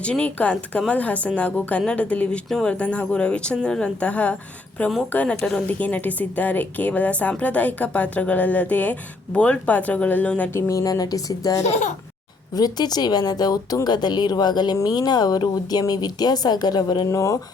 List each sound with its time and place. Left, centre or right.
0.0 s a woman's voice: centre
10.5 s speech: left
17.1 s speech: left